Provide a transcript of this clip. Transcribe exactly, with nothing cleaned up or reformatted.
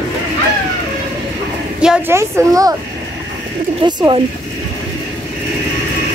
Yo, Jason, look. Look at this one.